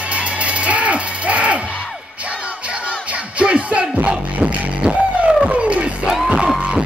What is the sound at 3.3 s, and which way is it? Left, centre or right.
Music, right.